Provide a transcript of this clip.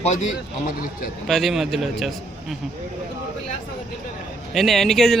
10 మధ్యలో ఇచ్చేస్తాం. 10 మధ్యలో వచ్చేస్తాం. ఎన్ని కేజీలు?